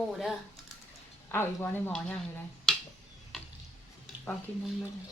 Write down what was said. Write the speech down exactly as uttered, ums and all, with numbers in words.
เด้อ เอาอีกบอในหมอยังอยู่เลย เอากินมันเลย.